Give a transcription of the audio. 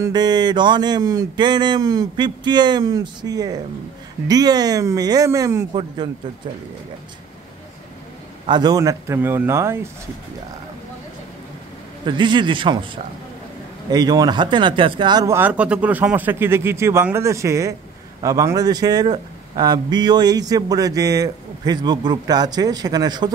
100, 1 M, 10 M, 50 M, CM, DM, MM পর্যন্ত চালিয়ে গেছে। আদৌ ন্যাট্রামিও নয়, সিপিয়া। তো this is the সমস্যা। এই যেমন হাতে নাতে আজকে আর কতগুলো সমস্যা কি দেখিয়েছি। বাংলাদেশের BOHF বলে যে ফেসবুক গ্রুপটা আছে, সেখানে